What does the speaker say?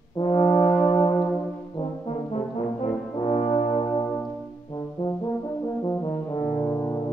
(no speech)